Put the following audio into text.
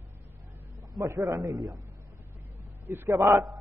मशवरा नहीं लिया। इसके बाद।